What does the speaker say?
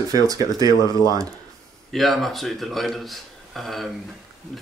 It feel to get the deal over the line? Yeah, I'm absolutely delighted.